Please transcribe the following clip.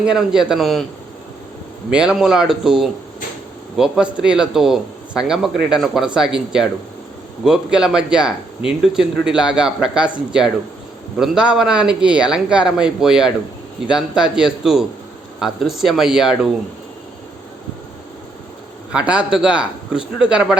ఆలింగనం చేతను మేలములాడుతూ గోపస్త్రీలతో సంగమ క్రీడను కొనసాగించాడు. గోపికల మధ్య నిండు చంద్రుడిలాగా ప్రకాశించాడు. బృందావనానికి అలంకారమైపోయాడు. ఇదంతా చేస్తూ అదృశ్యమయ్యాడు. హఠాత్తుగా కృష్ణుడు కనపడ.